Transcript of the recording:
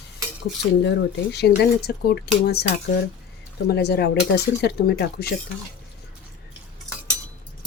खूप सुंदर होते. शेंगदाण्याचं कूट किंवा साखर तुम्हाला जर आवडत असेल तर तुम्ही टाकू शकता.